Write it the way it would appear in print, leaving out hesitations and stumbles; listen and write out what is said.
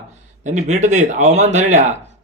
त्यांनी भेट देत अवमान झालेल्या.